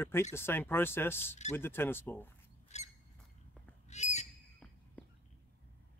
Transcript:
Repeat the same process with the tennis ball.